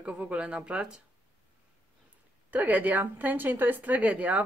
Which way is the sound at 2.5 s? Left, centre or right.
Right.